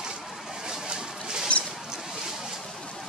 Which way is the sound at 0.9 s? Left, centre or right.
Centre.